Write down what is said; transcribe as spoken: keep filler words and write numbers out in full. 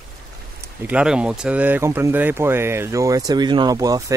Y claro, como ustedes comprenderéis, pues yo este vídeo no lo puedo hacer.